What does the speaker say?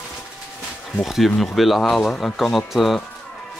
Mocht hij hem nog willen halen, dan kan dat.